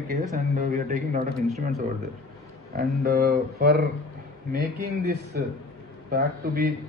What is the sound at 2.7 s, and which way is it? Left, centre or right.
Speech, right.